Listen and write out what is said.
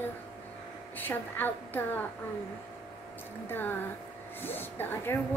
Shove out the other.